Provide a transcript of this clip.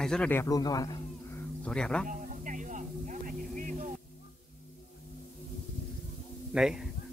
Này rất là đẹp luôn các bạn ạ. Gió đẹp lắm. Đấy.